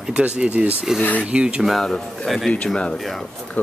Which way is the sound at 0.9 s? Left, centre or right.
Left.